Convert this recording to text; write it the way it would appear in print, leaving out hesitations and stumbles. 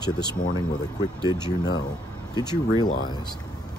You this morning with a quick did you know? Did you realize